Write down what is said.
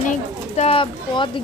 অনেকটা পথ।